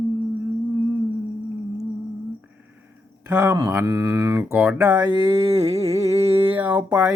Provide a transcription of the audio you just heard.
ถ้ามันก็ได้เอาไป